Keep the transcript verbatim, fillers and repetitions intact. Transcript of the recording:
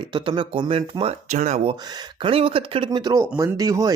તો તમે કોમેન્ટમાં જણાવો. ઘણી વખત ખેડૂત મિત્રો, મંદી હોય.